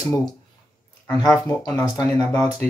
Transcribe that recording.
More and have more understanding about the